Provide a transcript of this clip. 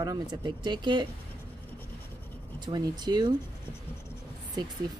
It's a big ticket. 22, 64.